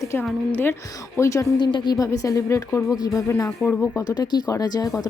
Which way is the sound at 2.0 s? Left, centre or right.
Left.